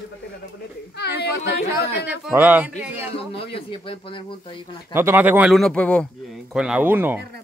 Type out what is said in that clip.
Hola. Los novios sí se pueden poner juntos ahí con las ¿No tomaste con el 1, pues vos? Bien. Con la 1.